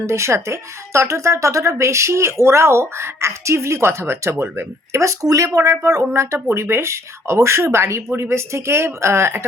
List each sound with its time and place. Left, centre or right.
0.0 s speech: right
4.9 s speech: right
6.1 s speech: right